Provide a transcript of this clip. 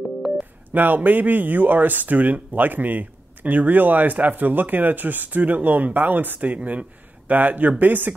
Now, maybe you are a student like me, and you realized after looking at your student loan balance statement that your basic